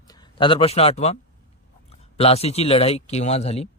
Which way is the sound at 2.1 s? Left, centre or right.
Left.